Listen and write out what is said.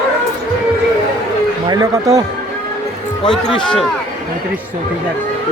মাইলো কত? 3500। 3500, ঠিক আছে।